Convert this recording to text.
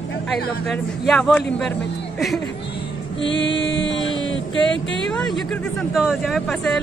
I love Vermette. Ya, Bowling Vermette. ¿Y qué iba? Yo creo que son todos. Ya me pasé de